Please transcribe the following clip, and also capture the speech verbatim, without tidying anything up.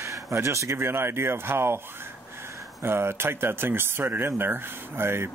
Uh, just to give you an idea of how uh, tight that thing's threaded in there, I